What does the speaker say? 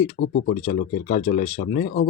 উপপরিচালকের কার্যালয়ের সামনে।